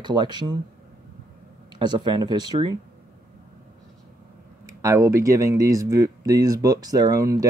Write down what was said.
Collection as a fan of history. I will be giving these books their own